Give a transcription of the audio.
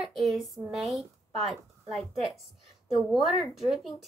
Is made by like this. The water dripping.